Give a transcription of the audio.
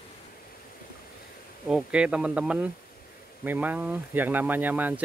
Oke teman-teman, memang yang namanya mancing.